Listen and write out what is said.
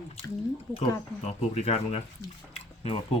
ผูกกาด อ๋อ ผูกตี้กาดเหมือนกั๋น นี่ว่าผู